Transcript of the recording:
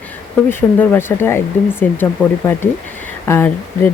খুবই সুন্দর বাসাটা, একদমই সেমচাম পরিপাটি। আর রেড।